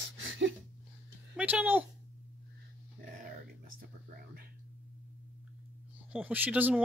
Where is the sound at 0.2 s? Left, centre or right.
Right.